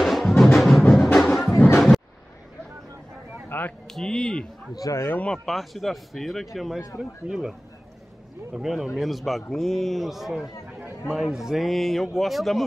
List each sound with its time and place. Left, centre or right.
0.0 s music: centre
3.4 s a sound: left
3.8 s speech: centre
4.7 s speech: left
5.2 s a man's voice: centre
8.5 s a man's voice: centre